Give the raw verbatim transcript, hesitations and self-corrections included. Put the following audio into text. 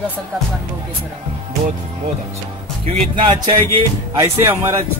Sir का आपका अनुभव कैसा रहा? बहुत बहुत अच्छा, क्योंकि इतना अच्छा है कि ऐसे हमारा।